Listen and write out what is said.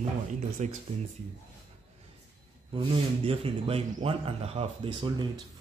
Hii ndio so expensive. Kununua MDF nilibuy 1.5, they sold it.